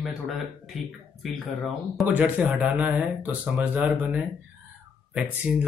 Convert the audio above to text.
मैं थोड़ा ठीक फील कर रहा हूँ। को जड़ से हटाना है तो समझदार बने, वैक्सीन।